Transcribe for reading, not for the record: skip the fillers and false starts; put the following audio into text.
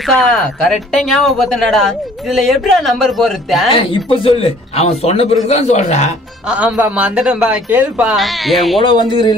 கரெக்டா ஞாபகம் பார்த்தனடா. இதுல எப்படிடா நம்பர் போடுறது? இப்ப சொல்லு, அவன் சொன்ன பிறகுதான் சொல்றான். ஆம்பா மறந்துட்டேன்பா, கேளுப்பா. என் கூட வந்து.